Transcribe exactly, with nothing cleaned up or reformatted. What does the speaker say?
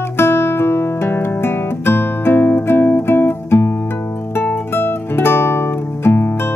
(no speech)